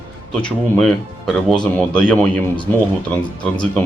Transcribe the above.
То чому ми перевозимо, даємо їм змогу транзитом.